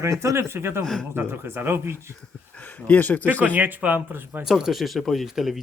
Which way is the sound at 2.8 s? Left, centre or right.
Left.